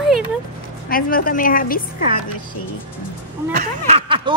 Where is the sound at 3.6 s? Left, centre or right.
Centre.